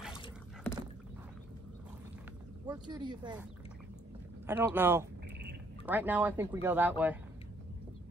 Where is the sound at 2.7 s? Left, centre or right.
Centre.